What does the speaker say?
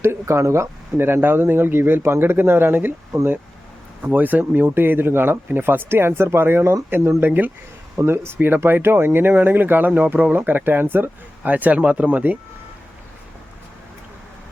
കാണുക. പിന്നെ രണ്ടാമത് നിങ്ങൾ ഗിവേയിൽ പങ്കെടുക്കുന്നവരാണെങ്കിൽ ഒന്ന് വോയിസ് മ്യൂട്ട് ചെയ്തിട്ടും കാണാം. പിന്നെ ഫസ്റ്റ് ആൻസർ പറയണം എന്നുണ്ടെങ്കിൽ ഒന്ന് സ്പീഡപ്പായിട്ടോ എങ്ങനെ വേണമെങ്കിലും കാണാം, no problem. Correct answer അയച്ചാൽ മാത്രം മതി.